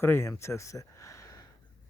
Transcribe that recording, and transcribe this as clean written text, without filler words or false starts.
Криємо це все.